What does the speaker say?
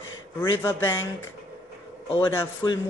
Riverbank oder Full.